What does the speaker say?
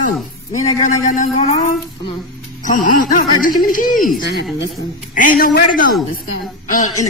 Me and that girl ain't got nothing going on. Come on. Come on. No, bro, just give me the keys. I haven't. Let's go. Ain't nowhere to go. Let's go. In